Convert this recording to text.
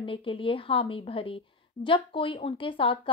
के लिए हामी भरी। जब कोई उनके साथ।